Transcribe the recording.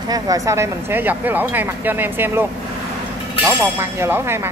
Ha. Rồi sau đây mình sẽ dập cái lỗ hai mặt cho anh em xem luôn, lỗ một mặt và lỗ hai mặt.